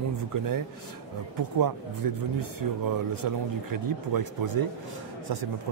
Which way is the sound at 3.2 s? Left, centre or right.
Right.